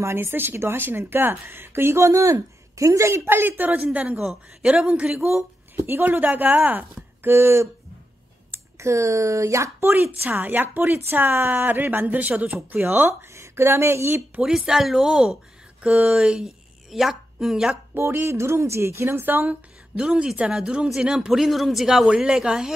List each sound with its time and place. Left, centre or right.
0.0 s speech: right
3.3 s speech: right
4.2 s speech: centre
4.6 s speech: centre
5.9 s speech: right
10.0 s speech: right
13.3 s speech: right
14.7 s speech: centre
17.9 s speech: right
20.0 s speech: centre